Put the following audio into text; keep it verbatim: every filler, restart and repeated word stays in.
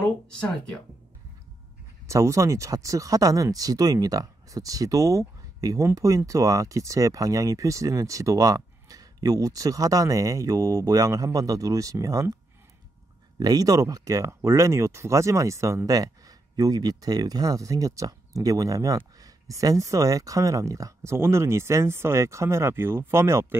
바로 시작할게요. 자, 우선 이 좌측 하단은 지도입니다. 그래서 지도, 이 홈 포인트와 기체의 방향이 표시되는 지도와 요 우측 하단에 요 모양을 한 번 더 누르시면 레이더로 바뀌어요. 원래는 요 두 가지만 있었는데 여기 밑에 여기 하나 더 생겼죠. 이게 뭐냐면 센서의 카메라입니다. 그래서 오늘은 이 센서의 카메라 view, 펌웨어 업데이트.